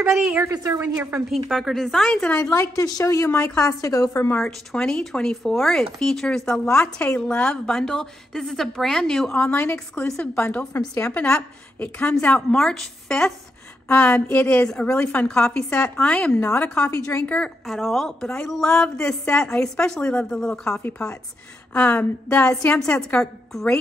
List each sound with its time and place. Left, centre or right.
0.1 s a woman's voice: centre
1.3 s a woman's voice: centre
2.5 s a woman's voice: left
4.4 s a woman's voice: centre
12.4 s a woman's voice: centre
14.3 s speech: left
14.8 s a woman's voice: centre
16.8 s a woman's voice: left
17.6 s a woman's voice: centre
21.7 s speech: centre
22.8 s a woman's voice: centre